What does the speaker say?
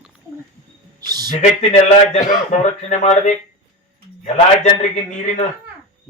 ಜಗತ್ತಿನ ಎಲ್ಲಾ ಜನರನ್ನು ಸಂರಕ್ಷಣೆ ಮಾಡಬೇಕು, ಎಲ್ಲಾ ಜನರಿಗೆ ನೀರಿನ.